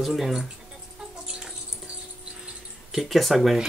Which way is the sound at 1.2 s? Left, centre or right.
Centre.